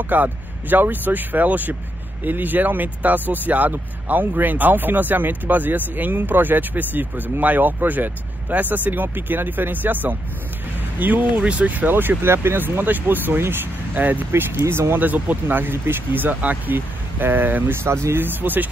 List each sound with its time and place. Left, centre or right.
0.0 s speech: right
12.6 s speech: right
13.9 s speech: right
14.3 s speech: right
15.0 s speech: right
15.4 s speech: right
17.8 s speech: right
18.2 s speech: right